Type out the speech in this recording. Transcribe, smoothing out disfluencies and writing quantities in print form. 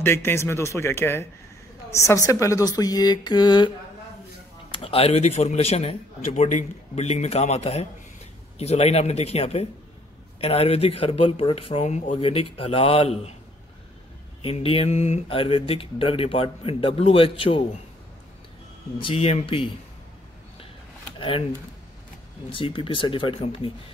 देखते हैं इसमें दोस्तों क्या क्या है। सबसे पहले दोस्तों ये एक आयुर्वेदिक फॉर्मुलेशन है जो बॉडी बिल्डिंग में काम आता है। ये जो लाइन आपने देखी यहाँ पे, an Ayurvedic herbal product from organic halal Indian Ayurvedic drug department WHO GMP and GPP certified company.